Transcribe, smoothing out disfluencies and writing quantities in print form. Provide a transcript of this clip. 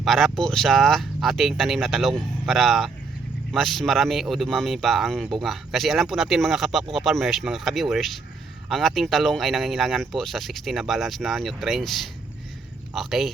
Para po sa ating tanim na talong, para mas marami o dumami pa ang bunga. Kasi alam po natin mga kapwa ko ka-farmers, mga ka-viewers, ang ating talong ay nangangailangan po sa 16 na balance na nutrients. Okay.